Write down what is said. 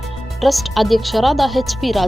Trust ಅಧ್ಯಕ್ಷರಾದ HP.